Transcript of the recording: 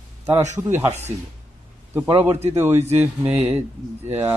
তারা শুধুই হাসছিল। তো পরবর্তীতে ওই যে মেয়ে।